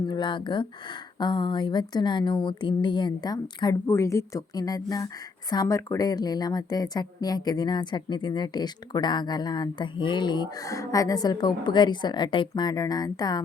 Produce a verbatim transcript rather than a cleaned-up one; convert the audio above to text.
Vlog. ಇವತ್ತು ನಾನು ತಿಂಡಿಗೆ ಅಂತ ಕಡುಬು ಉಳಿದಿತ್ತು, ಇನ್ನು ಅದನ್ನ ಸಾಂಬಾರು ಕೂಡ ಇರಲಿಲ್ಲ, ಮತ್ತು ಚಟ್ನಿ ಯಾಕೆ ದಿನ ಚಟ್ನಿ ತಿಂದರೆ ಟೇಸ್ಟ್ ಕೂಡ ಆಗಲ್ಲ ಅಂತ ಹೇಳಿ ಅದನ್ನ ಸ್ವಲ್ಪ ಉಪ್ಪುಗರಿ ಸ ಟೈಪ್ ಮಾಡೋಣ ಅಂತ.